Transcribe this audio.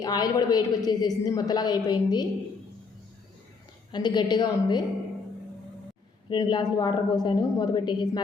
Oil కూడా బయటకు వచ్చేసేసింది, ముద్దలాగా అయిపోయింది, అందుకే గట్టిగా ఉంది. 2 గ్లాసులు వాటర్ పోసాను. మూత పెట్టేసి.